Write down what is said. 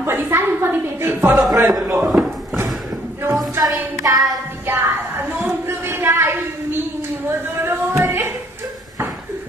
Un po' di sale, un po' di pepe. Vado a prenderlo. Non spaventarti, cara, non proverai il minimo dolore.